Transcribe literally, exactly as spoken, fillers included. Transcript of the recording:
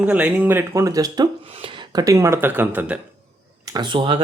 Lining ಮೇಲೆ ಇಟ್ಕೊಂಡು just cutting ಮಾಡ್ತಕ್ಕಂಥದ್ದೇ. So ಹಾಗಾಗಿ.